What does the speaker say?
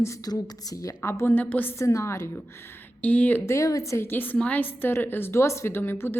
Інструкції або не по сценарію. І дивиться якийсь майстер з досвідом і буде.